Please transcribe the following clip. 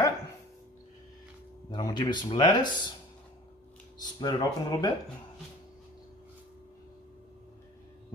Then I'm gonna give you some lettuce. Split it open a little bit.